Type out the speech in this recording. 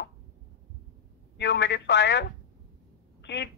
Humidifier. Keep